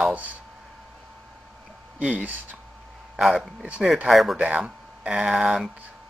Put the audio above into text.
Miles east. It's near Tiber Dam, and